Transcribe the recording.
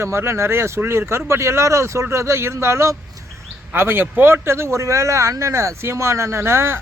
மாதிரிலாம் நிறைய சொல்லியிருக்காரு. பட் எல்லாரும் அது சொல்கிறத இருந்தாலும் அவங்க போட்டது ஒருவேளை அண்ணனை, சீமான் அண்ணனை.